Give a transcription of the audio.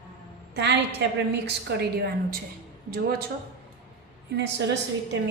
તો આ રીતે આપણે મિક્સ કરી દેવાનું છે. જુઓ છો, એને સરસ રીતે.